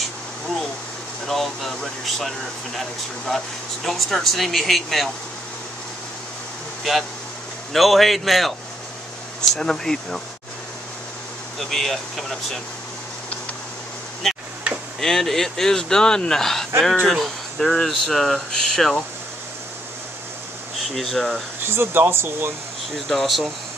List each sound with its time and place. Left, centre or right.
1.2 s speech: centre
6.8 s speech: centre
11.7 s speech: centre
14.2 s a sound: centre
15.0 s speech: centre
20.9 s speech: centre
21.6 s speech: right
22.9 s speech: centre